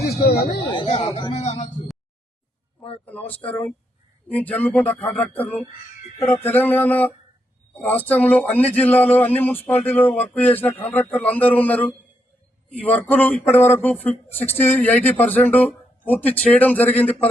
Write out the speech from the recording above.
మా యొక్క నమస్కారం. నేను జమ్మికుంట కాంట్రాక్టర్ను. ఇక్కడ తెలంగాణ రాష్ట్రంలో అన్ని జిల్లాలు, అన్ని మున్సిపాలిటీలో వర్క్ చేసిన కాంట్రాక్టర్లు అందరూ ఉన్నారు. ఈ వర్కులు ఇప్పటి వరకు 60-80% పూర్తి చేయడం జరిగింది.